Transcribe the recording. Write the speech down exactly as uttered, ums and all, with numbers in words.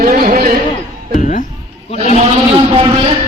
হ্যাঁ।